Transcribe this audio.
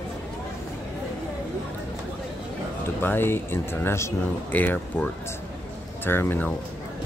Dubai International Airport Terminal.